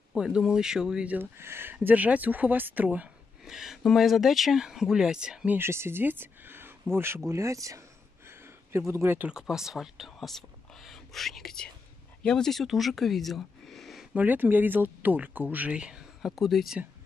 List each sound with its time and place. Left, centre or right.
0.1 s speech: centre
1.0 s speech: right
3.4 s speech: centre
5.6 s speech: right
7.2 s speech: right
8.7 s speech: right
9.3 s speech: centre
14.1 s speech: right; by 16.7 s centre